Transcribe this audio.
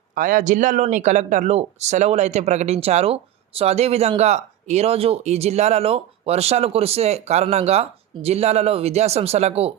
ఆయా జిల్లాల్లోని కలెక్టర్లు సెలవులు అయితే ప్రకటించారు. సో అదేవిధంగా ఈరోజు ఈ జిల్లాలలో వర్షాలు కురిసే కారణంగా జిల్లాలలో విద్యాసంస్థలకు